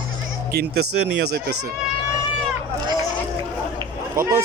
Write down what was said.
কিনতেছে, নিয়ে যাইতেছে। কত?